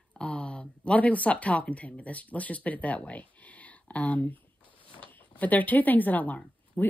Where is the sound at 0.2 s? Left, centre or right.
Centre.